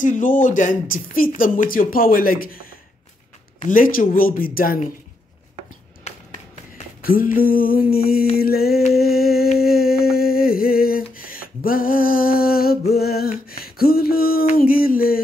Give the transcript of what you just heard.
Lord, and defeat them with your power. Like, let your will be done. Kulungile, Baba, kulungile.